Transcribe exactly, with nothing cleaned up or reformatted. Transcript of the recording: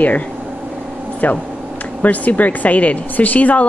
So we're super excited. So she's all